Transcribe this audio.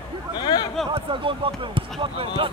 That's a goal, Mbappe. Mbappe.